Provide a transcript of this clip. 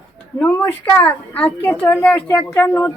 নমস্কার, আজকে চলে আসছে একটা নতুন।